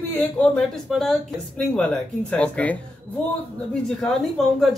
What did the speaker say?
भी एक और मैट्रेस पड़ा है, स्प्रिंग वाला है, किंग साइज का, वो अभी दिखा नहीं पाऊंगा।